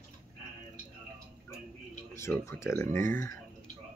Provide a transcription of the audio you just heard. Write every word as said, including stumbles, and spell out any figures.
So we'll put that in there.